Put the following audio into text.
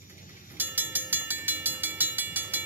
(no speech)